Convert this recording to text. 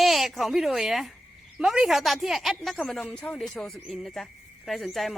ของพี่ดุยนะ มับรีขาวตาเที่ยงแอดนครพนมช่องเดโชสุอินนะจ๊ะใครสนใจ